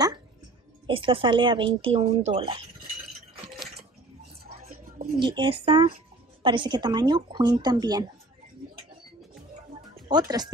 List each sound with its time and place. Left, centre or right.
0.8 s speech: centre
4.6 s bird: right
5.2 s speech: centre
10.0 s speech: centre